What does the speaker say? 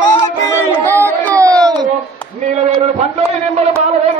నీలవేలు పండ్లు నింబలు బాలవేలు.